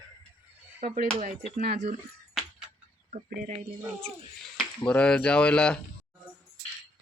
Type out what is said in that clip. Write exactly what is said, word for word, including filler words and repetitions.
कपडे धुवायचेत ना अजून, कपडे राहिले धुवायचे. बरं, जेवायला.